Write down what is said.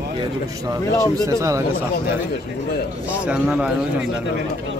Yerli quşlardır. Kim istəsə əlaqə saxlayar. İstənilən rayona göndərmək olar.